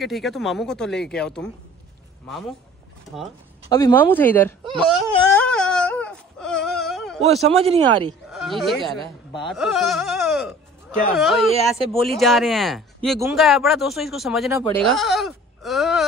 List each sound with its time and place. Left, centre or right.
0.0 s speech: centre
3.6 s speech: centre
5.3 s a sound: centre
7.4 s speech: centre
8.1 s speech: centre